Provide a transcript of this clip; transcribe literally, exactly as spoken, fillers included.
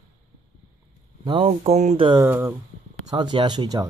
然后公的超级爱睡觉。